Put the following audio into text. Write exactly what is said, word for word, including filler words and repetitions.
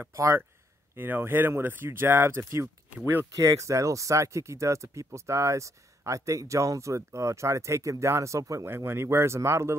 Apart, you know, hit him with a few jabs, a few wheel kicks, that little side kick he does to people's thighs. I think Jones would uh, try to take him down at some point when, when he wears him out a little.